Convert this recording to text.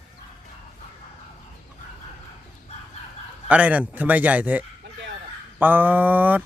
อะไรนั่นทำไมใหญ่เทะ มันแก้วครับ ป๊อด